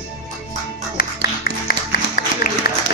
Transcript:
(no speech)